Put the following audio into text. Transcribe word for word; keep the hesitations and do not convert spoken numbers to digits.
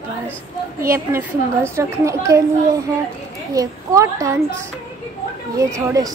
पास। ये अपने फिंगर्स रखने के लिए है, ये कॉटन्स, ये थोड़े।